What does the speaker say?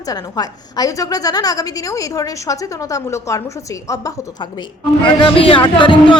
জানানো হয়। আয়োজকরা জানান, আগামী দিনেও এই ধরনের সচেতনতামূলক কর্মসূচি অব্যাহত থাকবে। আগামী 8 তারিখ তো।